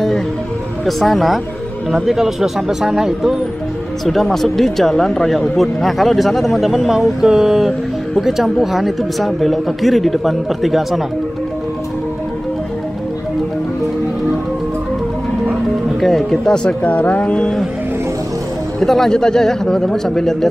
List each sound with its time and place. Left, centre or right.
0.8 s speech: centre
16.0 s speech: centre
16.8 s speech: left
18.8 s speech: centre